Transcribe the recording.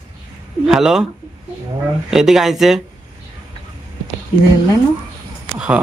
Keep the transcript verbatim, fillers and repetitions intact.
Hello, এদিকে আইছে। হ্যাঁ।